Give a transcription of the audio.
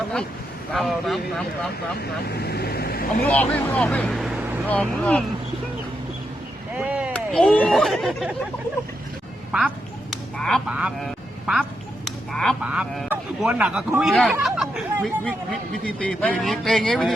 สามสามสามสามสามสาม เอามือออกดิมือออกดิมือออกมือออก ปั๊บ ปั๊บ ปั๊บ ปั๊บ ปั๊บ ปั๊บกวนหนักกับกูอีก เนี่ย วิธีตีตีอย่างนี้ตีอย่างนี้วิธี